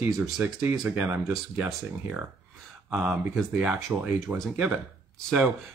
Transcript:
Or 60s. Again, I'm just guessing here because the actual age wasn't given. So